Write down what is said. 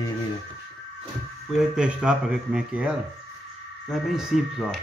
Fui aí testar para ver como é que era. Então é bem simples, ó.